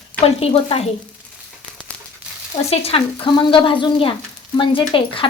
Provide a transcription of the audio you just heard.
पलटी होत आहे. असे छान खमंग भाजून घ्या, म्हणजे ते.